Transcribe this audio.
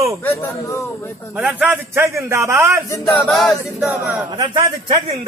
वेतन दो, वेतन। मदरसा शिक्षक जिंदाबाद, जिंदाबाद, जिंदाबाद। मदरसा शिक्षक।